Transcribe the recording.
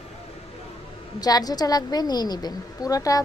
যার যেটা লাগবে নিয়ে নেবেন। পুরোটা।